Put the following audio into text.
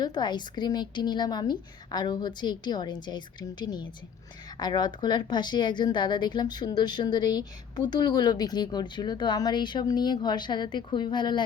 তো আইসক্রিম একটি নিলাম আমি, আর ও হচ্ছে একটি অরেঞ্জ আইসক্রিমটি নিয়েছে। আর রথখোলার পাশে একজন দাদা দেখলাম সুন্দর সুন্দর এই পুতুলগুলো বিক্রি করছিল। তো আমার এইসব নিয়ে ঘর সাজাতে খুবই ভালো লাগে।